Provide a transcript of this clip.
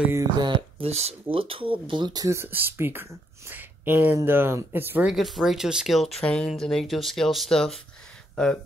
You that this little Bluetooth speaker, and it's very good for HO scale trains and HO scale stuff.